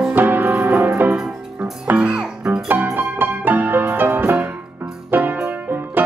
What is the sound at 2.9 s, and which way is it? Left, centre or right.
Music, right.